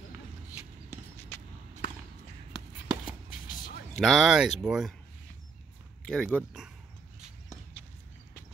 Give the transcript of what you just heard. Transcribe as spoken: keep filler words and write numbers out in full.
Nice, boy. Very good.